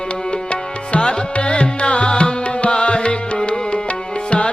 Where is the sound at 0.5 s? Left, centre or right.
Left.